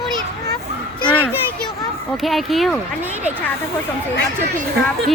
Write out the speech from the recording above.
ดิตครับชื่อเล่นชื่อคิวครับ โอเคไอคิว อันนี้เด็กชายทัพพลสมศรีครับชื่อพีครับ